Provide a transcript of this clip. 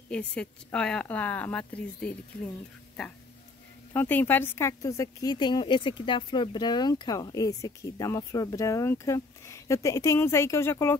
Esse, olha lá a matriz dele, que lindo, tá. Então, tem vários cactos aqui, tem esse aqui da flor branca, ó, esse aqui, dá uma flor branca. Tem uns aí que eu já coloquei.